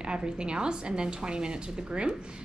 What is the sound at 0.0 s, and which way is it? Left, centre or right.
A woman's voice, right.